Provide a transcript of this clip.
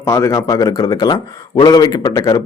பாதுகாப்பாக இருக்கிறதுக்கெல்லாம் உலர வைக்கப்பட்ட கருப்பு.